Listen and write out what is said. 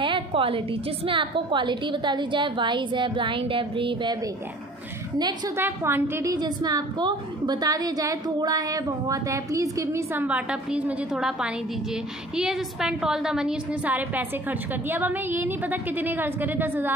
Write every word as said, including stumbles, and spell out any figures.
है क्वालिटी, जिसमें आपको क्वालिटी बता दी जाए, वाइज है, ब्लाइंड है, ब्रेव है, बिग है। नेक्स्ट होता है क्वांटिटी, जिसमें आपको बता दिया जाए थोड़ा है, बहुत है। Please give me some water, please मुझे थोड़ा पानी दीजिए। He has spent all the money, उसने सारे पैसे खर्च कर दिए। अब हमें ये नहीं पता कितने खर्च करे, दस हज़ार।